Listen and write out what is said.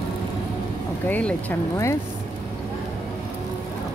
Ok, le echan nuez.